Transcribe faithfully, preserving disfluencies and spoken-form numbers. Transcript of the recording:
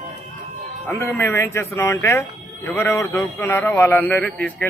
అందుకు మేము ఏం చేస్తున్నామంటే ఎవరెవరు దొరుకుతున్నారో వాళ్ళందరినీ తీసుకెళ్ళి.